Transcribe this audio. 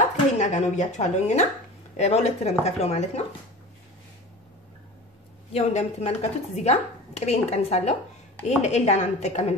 ከሂና ጋር ነው ብያችኋለሁኝ እና በሁለት ነው የምከፍለው ማለት ነው። ያው እንደምትመለከቱት እዚህ ጋር ቅቤ እንቀንሳለሁ። ይሄ ለኤልዳና የምጠቀምለት።